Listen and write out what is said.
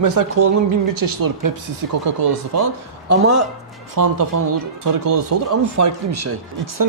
Mesela kolanın bin bir çeşidi olur. Pepsi'si, Coca-Cola'sı falan. Ama Fanta falan olur, sarı kolası olur ama farklı bir şey. İçsen.